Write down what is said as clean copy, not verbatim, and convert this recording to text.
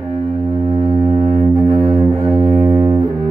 (no speech)